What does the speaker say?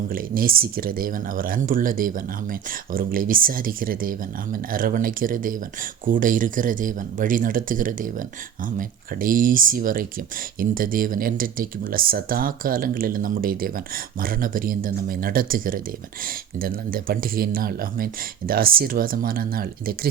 உங்களை நேசிக்கிற தேவன், அவர் அன்புள்ள தேவன். ஆமென். அவர் உங்களை விசாரிக்கிற தேவன். ஆமென். அரவணைக்கிற தேவன், கூட இருக்கிற தேவன், வழி நடத்துகிற தேவன். ஆமென். கடைசி வரைக்கும் இந்த தேவன் என்றென்றைக்கும் உள்ள சதா காலங்களில் நம்முடைய தேவன், மரண பரியந்தம் நம்மை நடத்துகிற தேவன். இந்த பண்டிகையின் நாள், ஆமென், இந்த ஆசீர்வாதமான நாள், இந்த.